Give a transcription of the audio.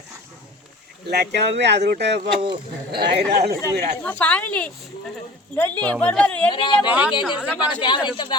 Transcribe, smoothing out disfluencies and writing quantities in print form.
లచ్చమ్మ అదురుట బాబు. మా ఫ్యామిలీ లొల్లి గొడవలు ఏమీ లేవు.